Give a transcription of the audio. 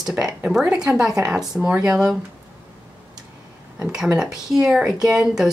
A bit. And we're going to come back and add some more yellow. I'm coming up here again, those